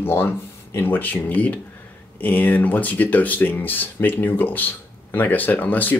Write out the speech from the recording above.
Want and what you need. And once you get those things, make new goals. And like I said, unless you